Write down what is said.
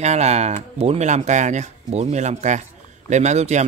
Là 45k nhé, 45k. Lên mã giúp cho em.